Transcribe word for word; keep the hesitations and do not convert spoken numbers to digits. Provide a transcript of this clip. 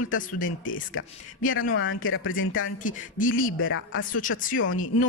Studentesca. Vi erano anche rappresentanti di Libera, associazioni non